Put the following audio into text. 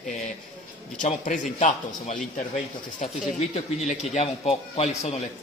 Diciamo presentato, insomma, l'intervento che è stato eseguito e quindi le chiediamo un po' quali sono le